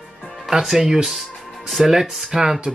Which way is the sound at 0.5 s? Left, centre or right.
Centre.